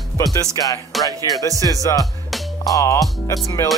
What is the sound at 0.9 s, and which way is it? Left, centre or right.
Music, centre.